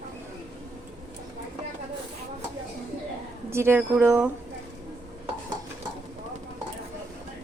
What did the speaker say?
জিরের গুঁড়ো।